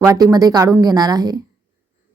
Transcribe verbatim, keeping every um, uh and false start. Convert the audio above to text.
वाटीमध्ये काढून घेणार आहे.